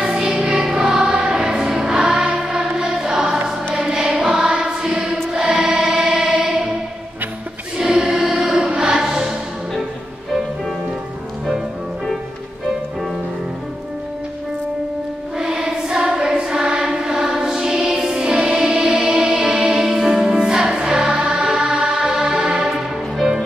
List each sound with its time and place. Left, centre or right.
0.0 s choir: centre
7.7 s choir: centre
15.3 s choir: centre
16.9 s music: centre
23.2 s music: centre